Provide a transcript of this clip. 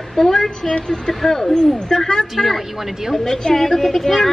4 chances to pose. So have fun. Do you know what you want to do? And make sure you look at the camera.